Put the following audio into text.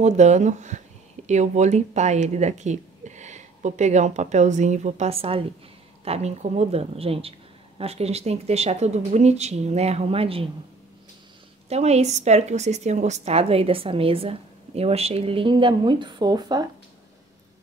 Incomodando, eu vou limpar ele daqui. Vou pegar um papelzinho e vou passar ali. Tá me incomodando, gente. Acho que a gente tem que deixar tudo bonitinho, né? Arrumadinho. Então é isso, espero que vocês tenham gostado aí dessa mesa. Eu achei linda, muito fofa.